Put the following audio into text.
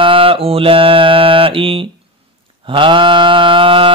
উলাই, হা।